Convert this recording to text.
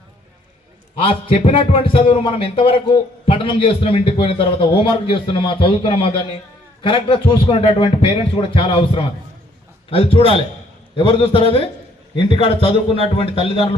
ఆ చెప్పినటువంటి చదువును మనం ఎంతవరకు పఠనం చేస్తున్నాం, ఇంటికి పోయిన తర్వాత హోంవర్క్ చేస్తున్నామా, చదువుతున్నామా, దాన్ని కరెక్ట్గా చూసుకునేటటువంటి పేరెంట్స్ కూడా చాలా అవసరం. అది చూడాలి. ఎవరు చూస్తారు? అది ఇంటికాడ చదువుకున్నటువంటి తల్లిదండ్రులు.